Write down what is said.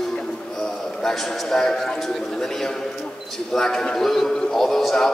Backstreet's Back, to Millennium, to Black and Blue, all those albums.